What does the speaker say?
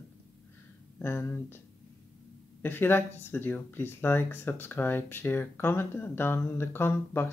And if you like this video, please like, subscribe, share, comment down in the comment box.